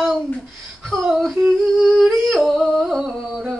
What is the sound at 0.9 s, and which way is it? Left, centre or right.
Speech, centre.